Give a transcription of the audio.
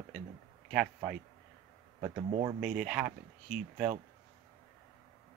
In the cat fight, but the more made it happen. He felt.